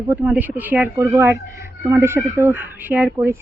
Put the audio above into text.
তোমাদের সাথে শেয়ার করব। আর তোমাদের সাথে তো শেয়ার করেছি।